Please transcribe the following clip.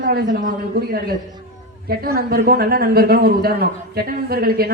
அலைஹி வஸல்லம் அவர்கள் கூறுகிறார்கள், கெட்ட நண்பருக்கும் நல்ல நண்பர்களும் ஒரு உதாரணம். கெட்ட நண்பர்களுக்கு என்ன